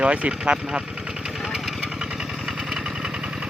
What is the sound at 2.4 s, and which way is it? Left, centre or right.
Vehicle, centre.